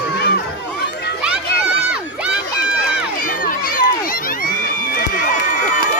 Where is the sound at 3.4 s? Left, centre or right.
Left.